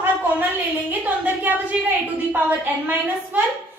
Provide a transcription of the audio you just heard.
बाहर कॉमन ले लेंगे तो अंदर क्या बचेगा, a to the power n minus 1।